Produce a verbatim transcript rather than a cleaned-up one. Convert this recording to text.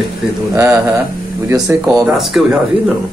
Aham. Podia ser cobra. Das que eu já vi, não.